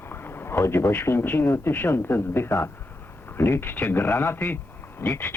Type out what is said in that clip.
Choć w Oświęcimiu tysiące zdycha. Liczcie granaty, liczcie.